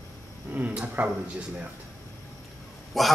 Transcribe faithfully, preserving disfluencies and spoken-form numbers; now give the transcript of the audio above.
Mm, I probably just left. Well, how